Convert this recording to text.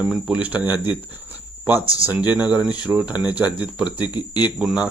ग्रामीण पोलीस ठाणे हद्दीत 5, संजयनगर आणि शिरोळ ठाण्याच्या हद्दीत प्रत्येकी एक गुन्हा.